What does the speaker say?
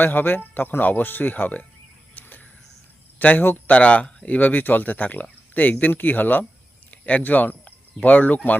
হবে তখন অবশ্যই হবে। যাই হোক, তারা এভাবেই চলতে থাকলো। তো একদিন কি হলো, একজন বড়লোক মানুষ।